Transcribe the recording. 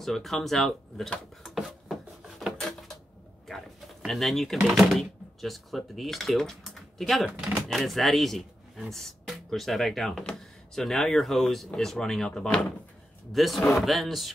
So it comes out the top. Got it. And then you can basically just clip these two together. And it's that easy. And push that back down. So now your hose is running out the bottom. This will then